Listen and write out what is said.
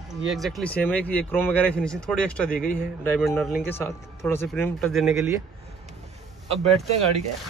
ये exactly same है कि ये क्रोम वगैरह की फिनिशिंग थोड़ी एक्स्ट्रा दी गई है डायमंड नर्लिंग के साथ, थोड़ा सा प्रीमियम टच देने के लिए। अब बैठते हैं गाड़ी के।